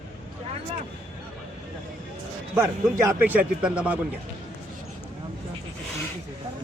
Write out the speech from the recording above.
बरं, तुमची अपेक्षा आहे तिथपर्यंत मागून घ्या.